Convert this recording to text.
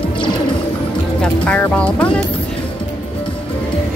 Got the fireball bonus.